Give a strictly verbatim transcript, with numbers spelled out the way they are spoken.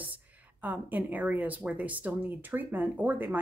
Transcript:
Um, in areas where they still need treatment, or they might